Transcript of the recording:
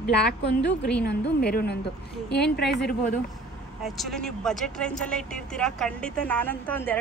Black ಒಂದು, green ಒಂದು, maroon ಒಂದು. ಏನು ಪ್ರೈಸ್ ಇರ್ಬೋದು? ಆ್ಯಕ್ಚುಲಿ ನೀವು ಬಜೆಟ್ ರೇಂಜಲ್ಲೇ ಇಟ್ಟಿರ್ತೀರಾ ಖಂಡಿತ. ನಾನಂತ ಒಂದು.